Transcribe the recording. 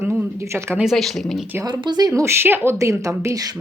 Ну, дівчатка, не зайшли мені ті гарбузи. Ну, ще один там більш.